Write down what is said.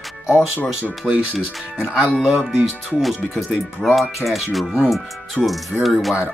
all sorts of places. And I love these tools because they broadcast your room to a very wide